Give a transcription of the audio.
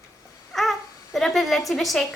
A, robię dla ciebie shake.